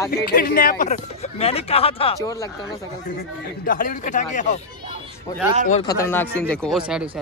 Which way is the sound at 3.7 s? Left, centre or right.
Left.